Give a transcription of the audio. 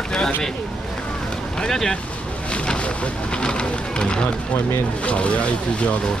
来，来价钱。你看外面烤鸭一只就要多。